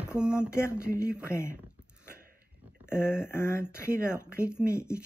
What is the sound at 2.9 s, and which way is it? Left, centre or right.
Speech, centre.